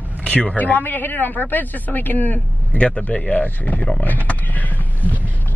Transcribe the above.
Cue her. Do you want me to hit it on purpose just so we can get the bit? Yeah, actually, if you don't mind.